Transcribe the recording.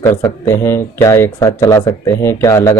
कर सकते हैं, क्या एक साथ चला सकते हैं, क्या अलग।